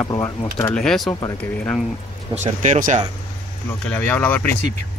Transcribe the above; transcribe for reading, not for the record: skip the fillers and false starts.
Mostrarles eso para que vieran lo certero, o sea, lo que le había hablado al principio.